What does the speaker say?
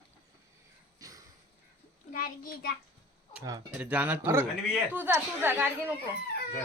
गार्गी जा. अरे जा ना तू. तू जा, तू जा, गार्गी नको.